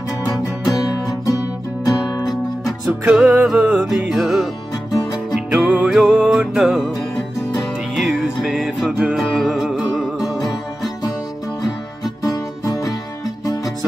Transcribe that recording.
So cover me up, you know you're enough to use me for good.